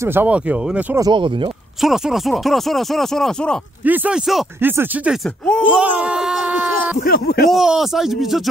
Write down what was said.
있으면 잡아갈게요. 은혜 소라 좋아하거든요. 소라 소라 소라 소라 소라 소라 소라 소라. 있어 있어 있어, 진짜 있어. 우와, 뭐야, 뭐야. 우와, 사이즈 미쳤죠?